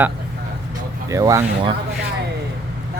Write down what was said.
เดี๋ยววางหัว ก็ได้